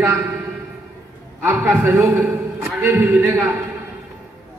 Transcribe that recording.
आपका सहयोग आगे भी मिलेगा।